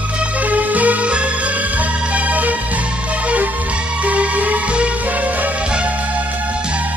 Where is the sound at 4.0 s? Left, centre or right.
Right.